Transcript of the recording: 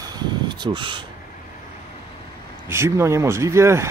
Cóż, zimno niemożliwie.